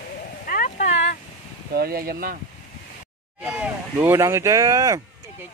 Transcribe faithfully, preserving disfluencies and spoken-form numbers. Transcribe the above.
Apa? Sorry aja, Mang. Lu nangis deh.